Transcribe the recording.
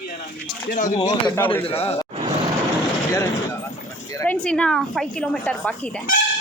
Friends, ಇನ್ನು 5 kilometre ಬಾಕಿ ಇದೆ.